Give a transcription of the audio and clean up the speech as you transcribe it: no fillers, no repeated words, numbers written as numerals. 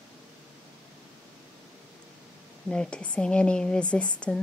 Noticing any resistance.